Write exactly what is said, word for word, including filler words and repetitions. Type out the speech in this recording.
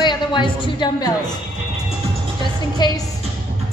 Otherwise, two dumbbells, just in case.